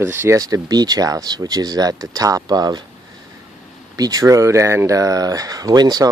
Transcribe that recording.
The Siesta Beach House, which is at the top of Beach Road and Windsong